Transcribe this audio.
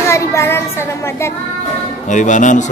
غریبانانو سره مدد. غریبانانو.